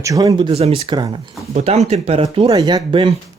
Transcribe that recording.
Чого він буде замість крана? Бо там температура якби.